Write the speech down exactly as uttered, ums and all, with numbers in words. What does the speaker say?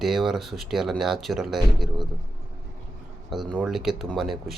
ದೇವರ ಸೃಷ್ಟಿ ಎಲ್ಲ ನ್ಯಾಚುರಲ್ ಆಗಿರುವುದು. ಅದು ನೋಡ್ಲಿಕ್ಕೆ ತುಂಬಾನೇ ಖುಷಿ.